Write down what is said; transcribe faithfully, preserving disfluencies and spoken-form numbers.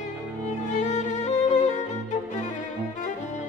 (no speech)